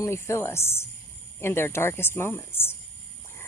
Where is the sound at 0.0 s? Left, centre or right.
Left.